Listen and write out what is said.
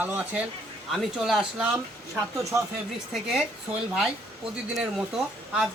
ভালো আছেন। আমি চলে আসলাম 706 ফেব্রিক্স থেকে সোহেল ভাই। প্রতিদিনের মতো আজ।